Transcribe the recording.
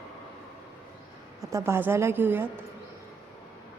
आता भाजायला घेऊयात.